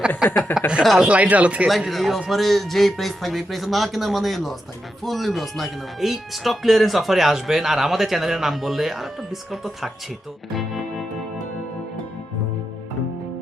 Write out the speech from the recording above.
আর light আলোতে। এই অফারে যে প্রাইস থাকবে, এই প্রাইসে না কেনা মানে লস থাকবে, ফুললি লস না কেনা। এই স্টক ক্লিয়ারেন্স অফারে আসবেন আর আমাদের চ্যানেলের নাম বললে আর একটা ডিসকাউন্ট তো থাকছেই তো।